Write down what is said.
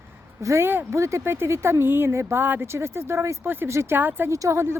Ви будете пити вітаміни, БАДи чи вести здоровий спосіб життя, це нічого не